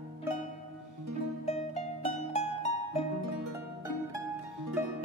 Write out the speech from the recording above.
(no speech)